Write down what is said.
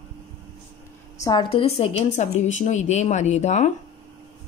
So அடுத்தது second சப்டிவிஷனும் இதே மாதிரியே தான்.